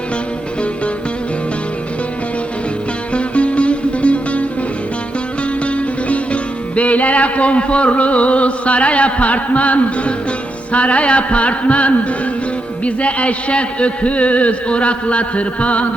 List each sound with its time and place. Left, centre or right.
3.1 s music: left
5.6 s music: left
10.7 s a man's voice: left